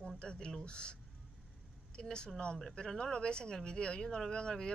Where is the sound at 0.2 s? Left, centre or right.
Centre.